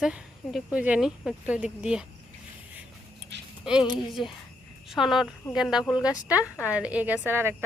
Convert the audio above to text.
এটা কই জানি, একটু দিক দিয়ে। এই যে সনর গেন্দা ফুল গাছটা, আর এই গাছের আর একটা।